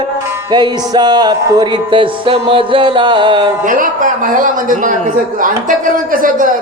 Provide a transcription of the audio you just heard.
कैसा त्वरित समजला. याला ह्याला म्हणजे बघा कसं अंतःकरण कसं.